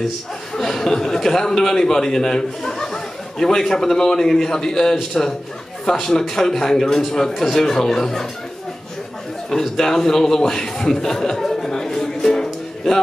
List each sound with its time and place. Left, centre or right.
0.6 s a man's voice: centre
9.5 s chuckle: centre